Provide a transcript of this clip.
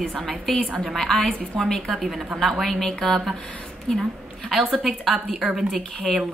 Use on my face, under my eyes, before makeup, even if I'm not wearing makeup, you know. I also picked up the Urban Decay.